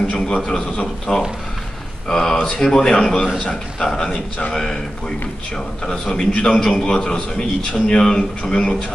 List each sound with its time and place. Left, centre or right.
0.0 s a man's voice: left
5.9 s a man's voice: centre
6.3 s a man's voice: left